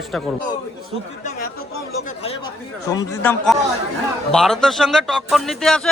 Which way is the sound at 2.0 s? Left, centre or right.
Centre.